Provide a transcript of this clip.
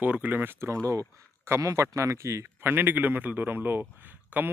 4 kilometres దూరంలో, ఖమ్మం పట్టణానికి 12 కిలోమీటర్ల దూరంలో, ఖమ్మం.